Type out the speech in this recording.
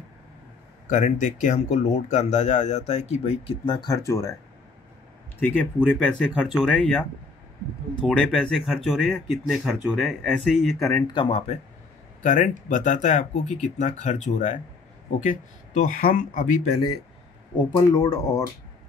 Current देख के हमको लोड का अंदाज़ा आ जाता है कि भाई कितना खर्च हो रहा है, ठीक है, पूरे पैसे खर्च हो रहे हैं या थोड़े पैसे खर्च हो रहे हैं या कितने खर्च हो रहे हैं। ऐसे ही ये करंट का माप है, करंट बताता है आपको कि कितना खर्च हो रहा है। ओके, तो हम अभी पहले ओपन लोड और